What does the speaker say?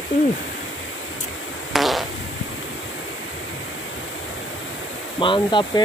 Mantap.